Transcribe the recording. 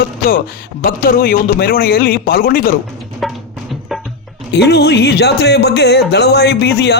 ಭಕ್ತರು ಈ ಒಂದು ಮೆರವಣಿಗೆಯಲ್ಲಿ ಪಾಲ್ಗೊಂಡಿದ್ದರು. ಇನ್ನು ಈ ಜಾತ್ರೆಯ ಬಗ್ಗೆ ದಳವಾಯಿ ಬೀದಿಯ.